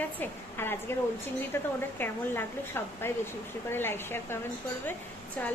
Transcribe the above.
আছে। আর আজকের ওল চিংড়িটা তোমাদের কেমন লাগলো সবাই বেশি বেশি করে like share comment করবে। চলো।